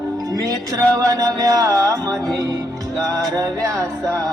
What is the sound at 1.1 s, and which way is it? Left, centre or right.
Music, right.